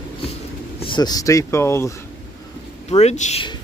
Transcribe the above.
It's a steep old bridge.